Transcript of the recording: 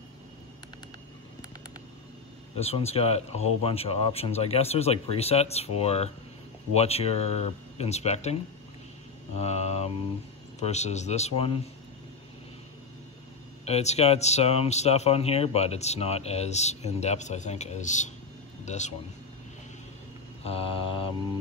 This one's got a whole bunch of options. I guess there's like presets for what you're inspecting versus this one. It's got some stuff on here, but it's not as in-depth, I think, as this one.